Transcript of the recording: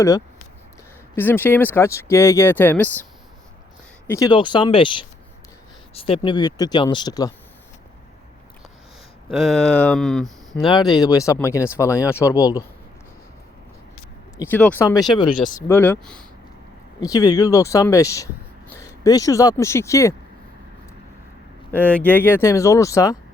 Bölü. Bizim şeyimiz kaç? GGT'miz 2.95. Stepn'i büyüttük yanlışlıkla. Neredeydi bu hesap makinesi falan ya? Çorba oldu. 2.95'e böleceğiz. Bölü 2,95. 562 GGT'miz olursa.